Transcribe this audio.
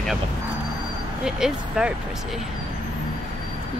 Ever. It is very pretty.